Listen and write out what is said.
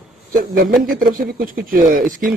Sir, government की तरफ से भी कुछ कुछ स्कीम।